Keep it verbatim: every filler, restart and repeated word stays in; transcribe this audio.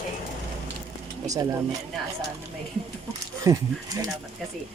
Pasalamat. Hindi ko na inaasahan na may ganito. Salamat kasi.